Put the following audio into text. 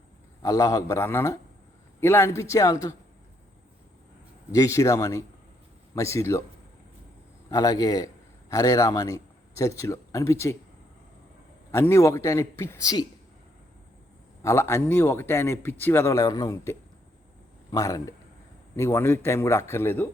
అల్లాహ్ అక్బర్ అన్నానా? ఇలా అనిపించే వాళ్ళతో జై శ్రీరామ్ అని మసీద్లో, అలాగే హరే రామ్ అని చర్చిలో అనిపించే, అన్నీ ఒకటే అనే పిచ్చి, అలా అన్నీ ఒకటే అనే పిచ్చి వెధవలు ఎవరన్నా ఉంటే మారండి. నీకు 1 వీక్ టైం కూడా అక్కర్లేదు.